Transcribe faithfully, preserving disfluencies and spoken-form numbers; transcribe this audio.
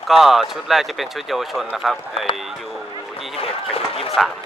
ก็ชุดแรกจะเป็นชุดเยาวชนนะครับไอ U ยี่สิบเอ็ดกับ U ยี่สิบสาม.